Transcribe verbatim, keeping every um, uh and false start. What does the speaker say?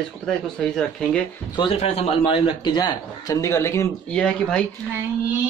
इसको पता है, इसको सही से रखेंगे। सोच रहे फ्रेंड्स हम अलमारी में रख के जाएं चंडीगढ़, लेकिन ये है कि भाई नहीं।